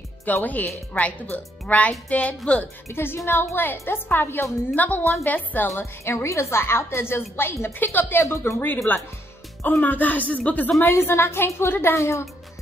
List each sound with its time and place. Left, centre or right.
0.2 s speech: left
2.9 s a woman's voice: left
6.0 s a woman's voice: left
8.2 s a woman's voice: left
8.9 s speech: left
10.8 s a woman's voice: left